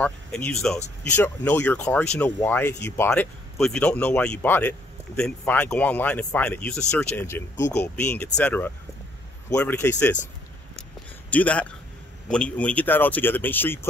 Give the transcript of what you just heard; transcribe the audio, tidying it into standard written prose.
And use those. You should know your car. You should know why you bought it. But if you don't know why you bought it, then go online and find it. Use a search engine, Google, Bing, etc. Whatever the case is. Do that. When you get that all together, make sure you put